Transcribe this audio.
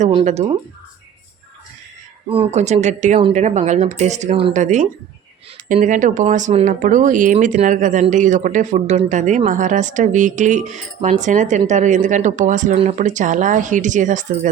ఉండదు. కొంచెం గట్టిగా ఉంటేనే బంగాళదుంప టేస్ట్గా ఉంటుంది. ఎందుకంటే ఉపవాసం ఉన్నప్పుడు ఏమీ తినరు కదండి, ఇది ఒకటే ఫుడ్ ఉంటుంది. మహారాష్ట్ర వీక్లీ వన్స్ అయినా తింటారు, ఎందుకంటే ఉపవాసాలు ఉన్నప్పుడు చాలా హీట్ చేసేస్తుంది కదా.